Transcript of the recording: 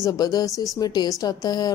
ज़बरदस्त इसमें टेस्ट आता है।